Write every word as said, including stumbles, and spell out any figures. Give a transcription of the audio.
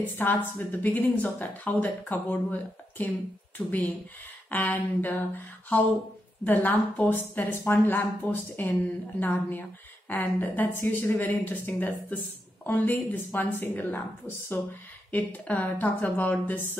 It starts with the beginnings of that, how that cupboard came to being, and uh, how the lamppost, there is one lamppost in Narnia, and that's usually very interesting. That's this only this one single lamppost. So it uh, talks about this.